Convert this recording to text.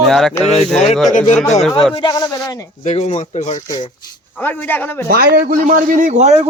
আর একটা রয়েছে, ঘরেরটাকে বের কর। আমার গুলিটা এখনো বেরোয়নি। দেখবো মারতে ঘরটা। আমার গুলিটা এখনো বেরোয়নি। বাইরের গুলি মারবি নি, ঘরের।